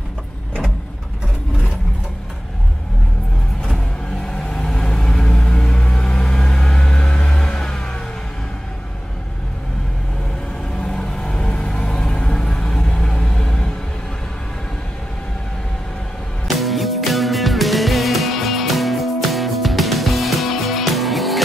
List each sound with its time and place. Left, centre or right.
4.3 s vehicle: centre
10.8 s vehicle: centre
12.5 s vehicle: left
16.4 s music: centre